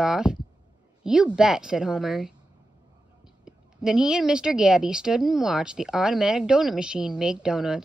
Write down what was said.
Off. "You bet," said Homer. Then he and Mr. Gabby stood and watched the automatic donut machine make donuts.